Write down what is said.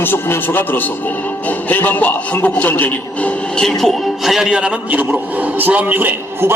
훈련소가 들어섰고 해방과 한국전쟁 이후 캠프 하야리아라는 이름으로 주한미군의 후발.